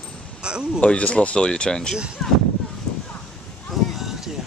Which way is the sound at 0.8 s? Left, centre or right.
Left.